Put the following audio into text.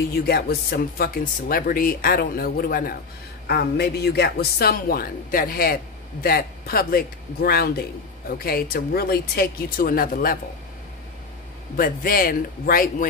You got with some fucking celebrity. I don't know. What do I know? Maybe you got with someone that had that public grounding, okay, to really take you to another level. But then right when